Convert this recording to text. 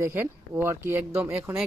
দেখেন ও আর কি একদম এখন।